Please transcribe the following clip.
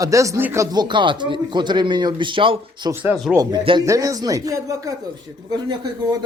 Де зник адвокат, котрий мені обіцяв, що все зробить? Де він зник? Який адвокат вообще? Ты покажи мне какого.